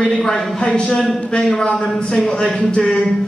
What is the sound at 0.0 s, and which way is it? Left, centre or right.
Speech, centre.